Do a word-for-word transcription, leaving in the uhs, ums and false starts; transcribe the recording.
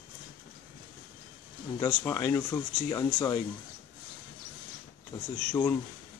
Und das bei einundfünfzig Anzeigen. Das ist schon.